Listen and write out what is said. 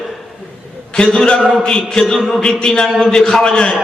খেজুর আর রুটি, খেজুর রুটি 3 আঙ্গুল দিয়ে খাওয়া যায়।